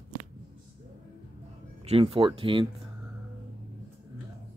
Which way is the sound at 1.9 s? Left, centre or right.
Right.